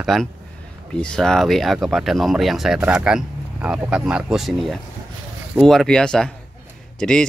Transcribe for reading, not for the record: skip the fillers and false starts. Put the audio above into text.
Kan bisa WA kepada nomor yang saya terakan, alpukat Markus ini ya. Luar biasa. Jadi